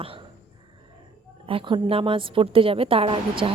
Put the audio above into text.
এখন নামাজ পড়তে যাবে, তার আগে চা।